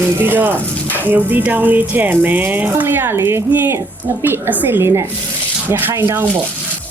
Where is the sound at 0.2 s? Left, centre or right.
Right.